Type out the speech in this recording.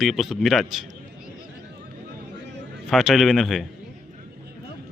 দিকে প্রস্তুত মিরাজ ফার্স্ট ইলেভেনের হয়ে।